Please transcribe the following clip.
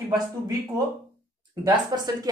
वस्तु बी को 10% की।